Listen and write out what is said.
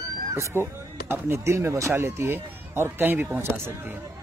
उसको अपने दिल में बसा लेती है और कहीं भी पहुंचा सकती है।